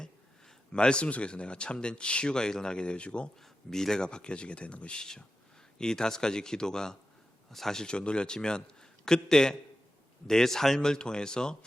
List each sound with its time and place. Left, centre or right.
0.7 s speech: left
3.7 s speech: centre; by 4.9 s left
4.9 s speech: centre
10.8 s speech: left